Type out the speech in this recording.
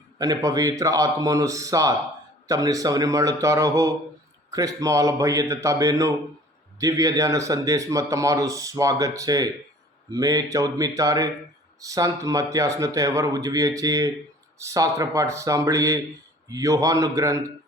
અને પવિત્ર આત્માનો સાથ તમને સૌને મળતા રહો. ખ્રિસ્તમાં ભાઈએ તથા બહેનો, દિવ્ય ધ્યાન સંદેશમાં તમારું સ્વાગત છે. મે 14મી તારીખ, સંત મત્યાસનો તહેવાર ઉજવીએ છીએ. શાસ્ત્રપાઠ સાંભળીએ. યોહાનનો ગ્રંથ.